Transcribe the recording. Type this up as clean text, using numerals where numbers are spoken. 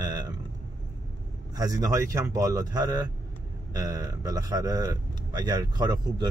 هزینه های کم بالاتره. بالاخره اگر کار خوب.